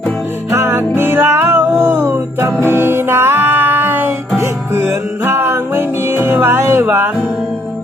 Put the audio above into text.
หากมีเราจะมีนาย เพื่อนทางไม่มีไว้วัน